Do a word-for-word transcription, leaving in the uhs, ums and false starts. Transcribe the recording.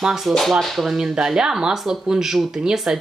Масло сладкого миндаля, масло кунжута, не содержит.